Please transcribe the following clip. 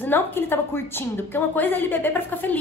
Não porque ele tava curtindo, porque uma coisa é ele beber pra ficar feliz.